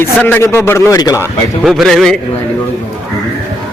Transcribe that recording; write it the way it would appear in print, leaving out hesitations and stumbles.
പൈസ ഉണ്ടെങ്കി ഇപ്പൊ ഇവിടുന്ന് മേടിക്കണ മൂപ്പരേന്ന്.